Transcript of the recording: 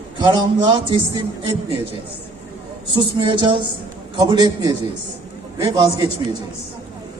Karanlığa teslim etmeyeceğiz. Susmayacağız, kabul etmeyeceğiz ve vazgeçmeyeceğiz.